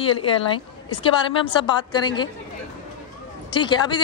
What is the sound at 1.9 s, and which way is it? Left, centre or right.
Speech, centre.